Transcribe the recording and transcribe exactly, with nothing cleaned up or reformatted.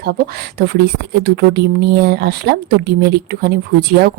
খাবো। তো ফ্রিজ থেকে দুটো ডিম নিয়ে আসলাম, তো ডিমের একটুখানি ভুজিয়াও।